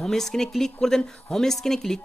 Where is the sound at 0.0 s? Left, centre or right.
Centre.